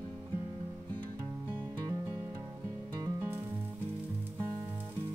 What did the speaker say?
(no speech)